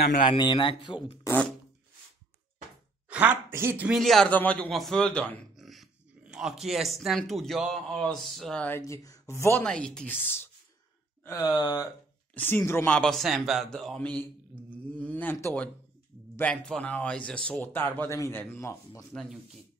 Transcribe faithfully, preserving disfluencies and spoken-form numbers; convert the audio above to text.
Nem lennének. Hát hét milliárdan vagyunk a Földön. Aki ezt nem tudja, az egy vanaitis uh, szindrómába szenved, ami nem tudom, hogy bent van a szótárban, de mindegy, na, most menjünk ki.